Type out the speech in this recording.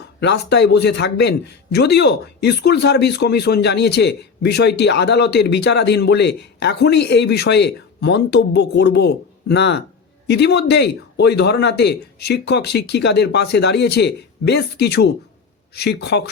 রাস্তায় বসে থাকবেন। যদিও school service commission জানিয়েছে, বিষয়টি আদালতের বিচারাধীন বলে এখনই এই বিষয়ে মন্তব্য করব না। ইতিমধ্যেই ওই ধর্নাতে শিক্ষক শিক্ষিকাদের পাশে দাঁড়িয়েছে বেশ কিছু শিক্ষক।